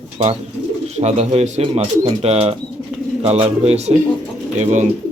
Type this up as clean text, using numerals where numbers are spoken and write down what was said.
পাক সাদা হয়েছে, মাঝখানটা কালার হয়েছে এবং।